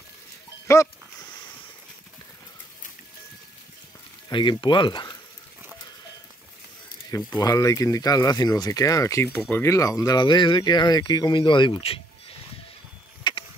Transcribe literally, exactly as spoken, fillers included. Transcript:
¡Hop! Hay que empujarla. Hay que empujarla, hay que indicarla, si no se quedan aquí por cualquier lado. Donde la dejes, se quedan aquí comiendo adibuchi.